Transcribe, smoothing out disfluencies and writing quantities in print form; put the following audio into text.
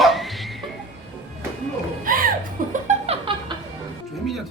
저 혜민이한테.